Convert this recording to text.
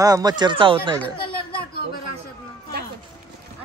हा, मच्छर चावत नाही. कलर दाखव बरं अशातनं.